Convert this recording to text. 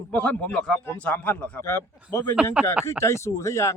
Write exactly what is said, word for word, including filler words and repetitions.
บ่ท่านผมหรอกครับ ผมสามพันหรอกครับ ครับบ่เป็นหยังก็คือใจสู้ซะอย่าง